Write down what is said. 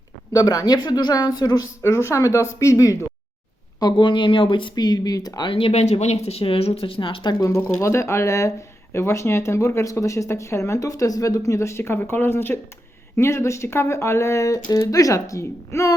Dobra, nie przedłużając, ruszamy do speed buildu. Ogólnie miał być speed build, ale nie będzie, bo nie chcę się rzucać na aż tak głęboką wodę, ale właśnie ten burger składa się z takich elementów. To jest według mnie dość ciekawy kolor, znaczy nie, że dość ciekawy, ale dość rzadki. No.